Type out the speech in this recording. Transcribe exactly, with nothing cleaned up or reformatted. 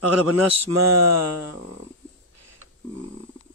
أغلب الناس ما.